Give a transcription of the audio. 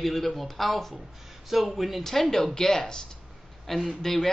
A little bit more powerful. So when Nintendo guessed, and they ran.